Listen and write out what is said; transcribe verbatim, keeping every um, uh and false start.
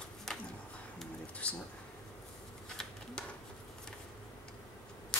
Alors, on enlève tout ça.